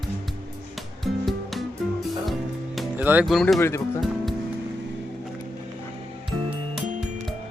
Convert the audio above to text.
हे दादा, एक 2 मिनिटं वेळ दे फक्त.